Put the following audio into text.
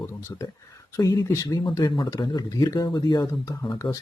ಅನ್ಸುತ್ತೆ. ಸೊ ಈ ರೀತಿ ಶ್ರೀಮಂತರು ಏನು ಮಾಡ್ತಾರೆ ಅಂದರೆ ದೀರ್ಘಾವಧಿಯಾದಂಥ ಹಣಕಾಸಿನ.